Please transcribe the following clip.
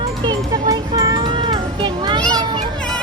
เก่งจังเลยค่ะ เก่งมากเลย